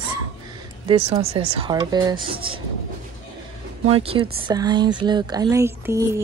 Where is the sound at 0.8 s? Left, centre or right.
Centre.